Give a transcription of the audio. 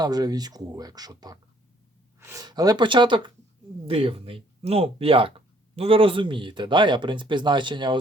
Вже військова, якщо так. Але початок дивний. Ну, як? Ну, ви розумієте, да? Я, в принципі, значення.